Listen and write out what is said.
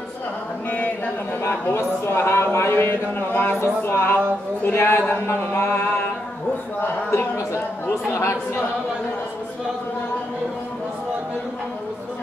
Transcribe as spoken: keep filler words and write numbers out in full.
భువస్వాహ వాయువే నమః స్వాహ సూర్యాయ నమః. తిరిగి భూస్వాహ.